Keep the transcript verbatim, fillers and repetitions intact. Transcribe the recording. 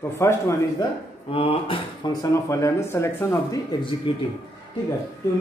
तो first one is the function of parliament, selection of the executive, ठीक है। तो।